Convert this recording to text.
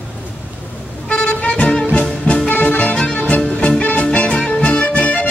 (no speech)